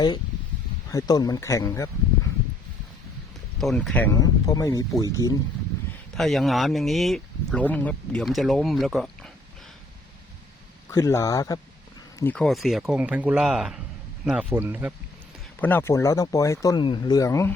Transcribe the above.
ให้ต้นมันแข็งครับ ต้นแข็งเพราะไม่มีปุ๋ยกิน ถ้าอย่างงามอย่างนี้ล้มครับ เดี๋ยวมันจะล้มแล้วก็ ขึ้นหลาครับ นี่ข้อเสียของแพงกูล่าหน้าฝนครับ เพราะหน้าฝนเราต้องปล่อยให้ต้นเหลือง